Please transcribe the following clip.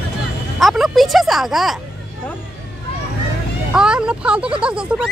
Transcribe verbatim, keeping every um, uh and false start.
आप लोग पीछे से आ गए। आ हम लोग फालतू के दस दस रुपए।